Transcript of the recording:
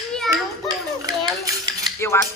Não tá fazendo. Eu acho.